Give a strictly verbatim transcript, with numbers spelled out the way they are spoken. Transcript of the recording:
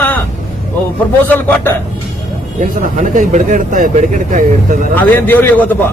Proposal ಕೊಟ್ಟ. ಏನ್ sir, ಹಣಕ್ಕಾಗಿ ಬೇಡಿಕೆ ಇಡ್ತಾ ಬೇಡಿಕೆ ಇಡ್ತಾ ಇರ್ತದ? ಅದೇನ್ ದೇವ್ರಿಗೆ ಗೊತ್ತಪ್ಪ.